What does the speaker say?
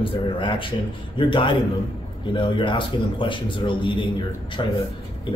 Their interaction. You're guiding them, you're asking them questions that are leading, you're trying to,